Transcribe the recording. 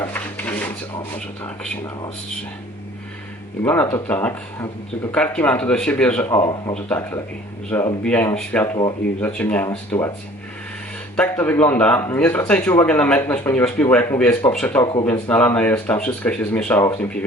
Więc o, może tak się naostrzy. Wygląda to tak, tylko kartki mają to do siebie, że o, może tak lepiej, że odbijają światło i zaciemniają sytuację. Tak to wygląda. Nie zwracajcie uwagi na mętność, ponieważ piwo, jak mówię, jest po przetoku, więc nalane jest tam, wszystko się zmieszało w tym piwie.